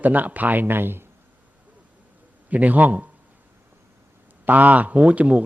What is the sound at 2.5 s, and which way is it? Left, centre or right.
Speech, right.